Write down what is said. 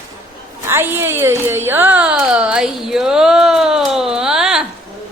అయ్యో అయ్యో అయ్యో.